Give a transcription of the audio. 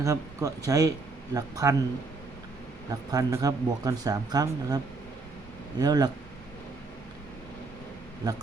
นะครับ ก็ใช้หลักพัน หลักพันนะครับ บวกกัน 3 ครั้งนะครับ แล้วหลัก